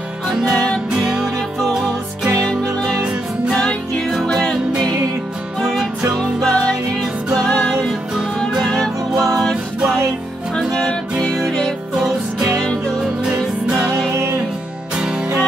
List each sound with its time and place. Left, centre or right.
0.4 s music: centre
3.5 s music: centre
4.1 s music: centre
5.6 s music: centre
6.1 s music: centre
10.7 s music: centre
15.0 s music: centre